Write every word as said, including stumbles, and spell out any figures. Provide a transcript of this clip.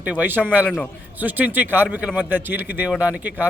వైషమ్యాలను సృష్టించి కార్మికుల మధ్య చీలికి తేవడానికి.